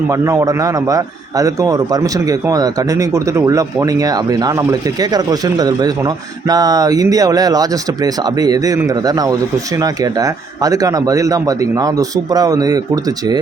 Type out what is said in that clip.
பண்ண உடனே நம்ம அதுக்கும் ஒரு பர்மிஷன் கேட்கும். அதை கண்டினியூ கொடுத்துட்டு உள்ளே போனீங்க அப்படின்னா நம்மளுக்கு கேட்குற கொஸ்டினுக்கு அதில் பேஸ் பண்ணோம். நான் இந்தியாவில் லார்ஜஸ்ட் பிளேஸ் அப்படி எதுங்கிறத நான் ஒரு கொஸ்டினாக கேட்டேன். அதுக்கான பதில் தான் பார்த்தீங்கன்னா அந்த சூப்பராக வந்து கொடுத்துச்சு.